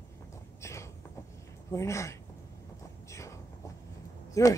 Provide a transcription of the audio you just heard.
2, 29, 2, 30.